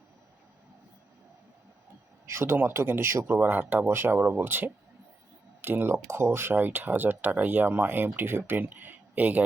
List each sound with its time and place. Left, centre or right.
2.2 s speech: right